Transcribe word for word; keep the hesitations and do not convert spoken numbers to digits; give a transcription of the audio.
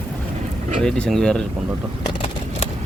Variety ശംഖ് വേറെ ഇരിപ്പുണ്ട് കേട്ടോ.